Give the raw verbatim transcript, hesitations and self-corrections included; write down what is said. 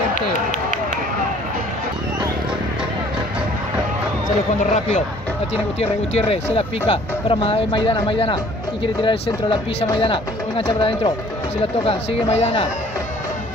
Sale jugando rápido, la tiene Gutiérrez, Gutiérrez se la pica para Maidana, Maidana y quiere tirar el centro, la pisa Maidana, engancha para adentro, se la tocan, sigue Maidana.